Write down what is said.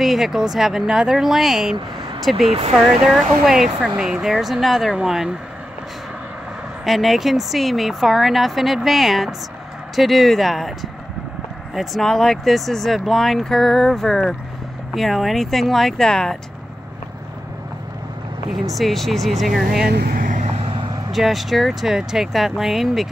Vehicles have another lane to be further away from me. There's another one. And they can see me far enough in advance to do that. It's not like this is a blind curve or, you know, anything like that. You can see she's using her hand gesture to take that lane because